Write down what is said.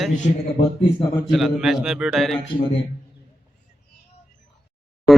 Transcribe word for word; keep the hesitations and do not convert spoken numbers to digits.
बत्तीस धावांची चला, match मध्ये भेटू direct. मध्ये.